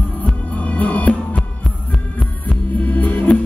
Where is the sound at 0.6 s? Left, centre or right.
Left.